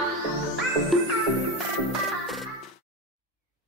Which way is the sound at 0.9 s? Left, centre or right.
Centre.